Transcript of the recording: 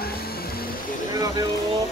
안녕히 가세요.